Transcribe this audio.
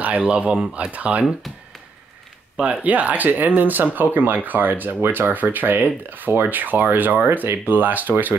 I love them a ton. But yeah, actually, and then some Pokemon cards, which are for trade. 4 Charizards, a Blastoise, which